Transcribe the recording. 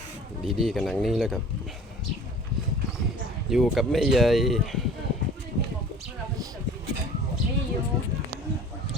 ดีๆกันหนังนี้แล้วครับ อยู่กับแม่ใหญ่ มีอยู่